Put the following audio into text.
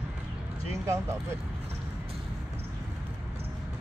金刚岛队。